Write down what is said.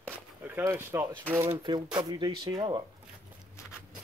Okay, start this Royal Enfield WDCO up.